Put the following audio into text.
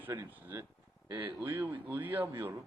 Söyleyeyim size. Uyuyamıyorum.